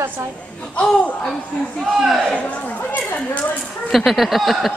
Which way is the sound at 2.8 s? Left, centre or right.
Left.